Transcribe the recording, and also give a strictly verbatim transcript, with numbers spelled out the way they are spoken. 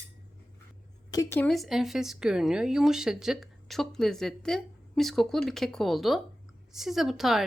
Kekimiz enfes görünüyor. Yumuşacık, çok lezzetli, mis kokulu bir kek oldu. Siz de bu tarifi